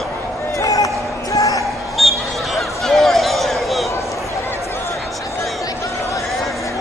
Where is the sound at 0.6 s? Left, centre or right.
Left.